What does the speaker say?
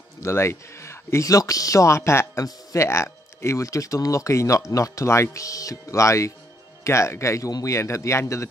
The league. He's looked sharper and fitter. He was just unlucky not to like get his own way. And at the end of the